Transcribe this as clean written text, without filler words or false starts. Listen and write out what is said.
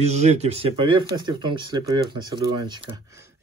Обезжирьте все поверхности, в том числе поверхность одуванчика.